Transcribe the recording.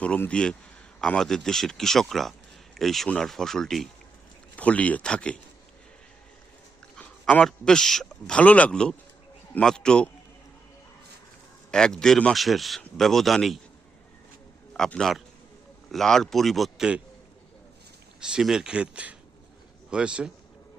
শ্রম দিয়ে আমাদের দেশের কৃষকরা এই সোনার ফসলটি ফলিয়ে থাকে। আমার বেশ ভালো লাগলো, মাত্র 1-1.5 মাসের ব্যবধানেই আপনার লার পরিবর্তে সিমের ক্ষেত হয়েছে।